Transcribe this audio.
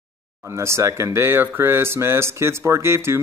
On the second day of Christmas, Kidsport gave to